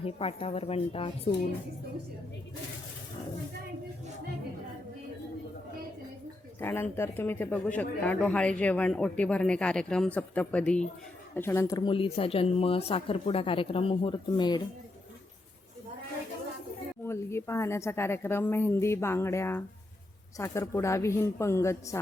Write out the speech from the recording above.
हे पाटावर वंटा, चूल. त्यानंतर तुम्ही इथे बघू शकता डोहाळे जेवण, ओटी भरणे कार्यक्रम, सप्तपदी, त्याच्यानंतर मुलीचा जन्म, साखरपुडा कार्यक्रम, मुहूर्तमेढ, मुलगी पाहण्याचा कार्यक्रम, मेहंदी, बांगड्या, साखरपुडा, विहीन पंगतचा.